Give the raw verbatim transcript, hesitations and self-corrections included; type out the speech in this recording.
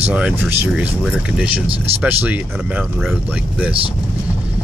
Designed for serious winter conditions, especially on a mountain road like this.